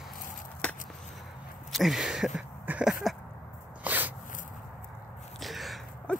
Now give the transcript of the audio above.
I